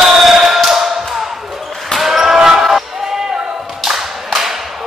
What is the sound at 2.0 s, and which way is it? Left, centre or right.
Basketball bounce, centre.